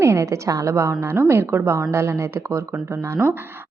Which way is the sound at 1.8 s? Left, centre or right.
Right.